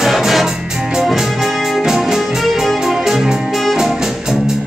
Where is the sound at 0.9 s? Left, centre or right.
Centre.